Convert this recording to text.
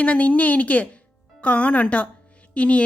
നിന്നെ എനിക്ക് കാണണ്ട. ഇനി.